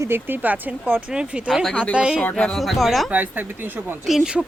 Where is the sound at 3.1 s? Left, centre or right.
Right.